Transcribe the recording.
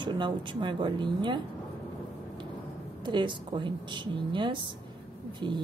Na última argolinha, 3 correntinhas,